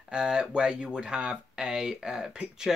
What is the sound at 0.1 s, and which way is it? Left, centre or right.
Speech, centre.